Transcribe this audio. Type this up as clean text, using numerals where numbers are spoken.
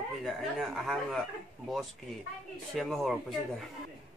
ꯑꯩꯅ ꯑꯍꯥꯟꯕ ꯕꯣꯁꯀꯤ ꯁꯦꯝꯕ ꯍꯧꯔꯛꯄꯁꯤꯗ꯫